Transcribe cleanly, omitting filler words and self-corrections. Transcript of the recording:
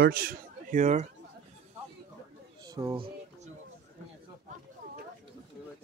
Church here. So.